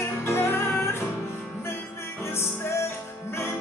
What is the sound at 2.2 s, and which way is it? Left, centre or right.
Music, left.